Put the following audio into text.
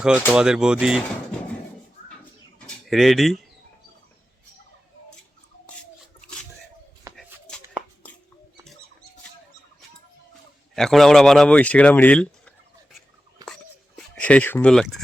দেখো তোমাদের বৌদি রেডি। এখন আমরা বানাবো ইনস্টাগ্রাম রিল, সেই সুন্দর লাগছে।